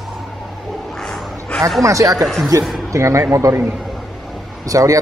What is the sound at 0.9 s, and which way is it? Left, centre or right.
Dog, centre.